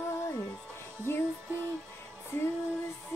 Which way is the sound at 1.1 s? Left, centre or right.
Left.